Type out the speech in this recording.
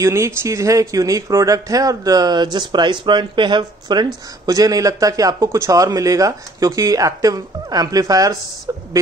unique चीज़ है, एक unique product है और जिस प्राइस पॉइंट पे है फ्रेंड्स, मुझे नहीं लगता कि आपको कुछ और मिलेगा, क्योंकि एक्टिव एम्पलीफायर्स